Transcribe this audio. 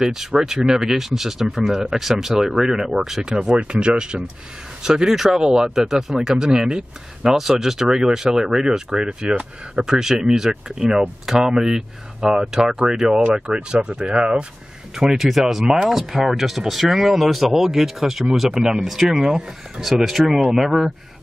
Updates right to your navigation system from the XM satellite radio network, so you can avoid congestion. So if you do travel a lot, that definitely comes in handy. And also just a regular satellite radio is great if you appreciate music, you know, comedy, talk radio, all that great stuff that they have. 22,000 miles, power adjustable steering wheel. Notice the whole gauge cluster moves up and down to the steering wheel, so the steering wheel never